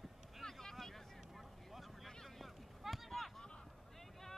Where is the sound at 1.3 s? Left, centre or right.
Centre.